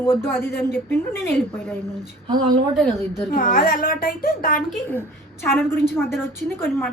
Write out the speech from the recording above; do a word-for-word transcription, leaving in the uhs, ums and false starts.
వద్దు అది ఇది అని చెప్పిండు, నేను వెళ్ళిపోయినా ఈ నుంచి. అది అలవాటే కదా ఇద్దరికి. అది అలవాటు అయితే దానికి ఛానల్ గురించి మధ్యలో వచ్చింది కొన్ని.